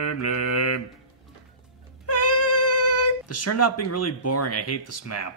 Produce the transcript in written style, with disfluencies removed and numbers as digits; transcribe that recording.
This turned out being really boring. I hate this map.